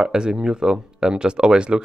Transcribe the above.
Azimuthal, just always look.